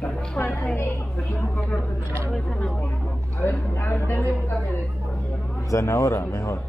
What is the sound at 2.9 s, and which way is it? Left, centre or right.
Speech, left.